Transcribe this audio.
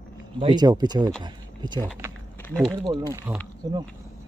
पीछे आओ, पीछे आओ, एक बार पीछे आओ। मैं फिर बोल रहा हूँ। हाँ। सुनो।